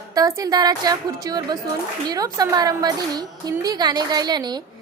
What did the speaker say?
तहसीलदाराच्या खुर्चीवर बसून निरोप समारंभादिनी हिंदी गाणे गायल्याने.